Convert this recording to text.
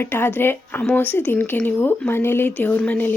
But ಆದರೆ ಅಮಾವಾಸ್ಯೆ ದಿನಕ್ಕೆ ನೀವು ಮನೇಲಿ, ದೇವ್ರ ಮನೇಲಿ.